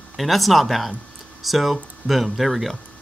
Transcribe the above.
And that's not bad. So boom, there we go.